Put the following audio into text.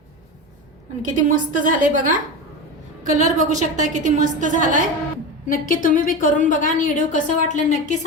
आणि किती मस्त झाले बघा, कलर बघू शकता किती मस्त झालाय. नक्की तुम्ही बी करून बघा आणि व्हिडिओ कसं वाटलं नक्की.